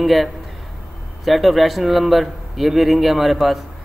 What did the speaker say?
है। Set of rational number, ये भी रिंग है हमारे पास।